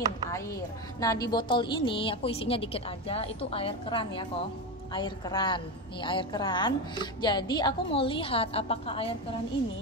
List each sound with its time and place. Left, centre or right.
0.3 s a woman's voice: centre